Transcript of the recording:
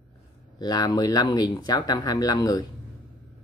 là 15.625 người.